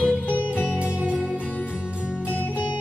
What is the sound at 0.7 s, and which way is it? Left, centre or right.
Music, right.